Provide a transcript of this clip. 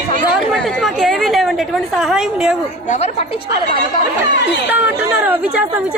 Government నుంచి మాకు ఏమీ లేవండి, ఎటువంటి సహాయం లేవు. ఎవరు పట్టించుకోలేదు అధికారులు. ఇస్తామంటున్నారు, అవి చేస్తాం, ఇవి.